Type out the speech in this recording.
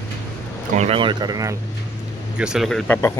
Con el rango de cardenal. Aquí está el Papa Juan.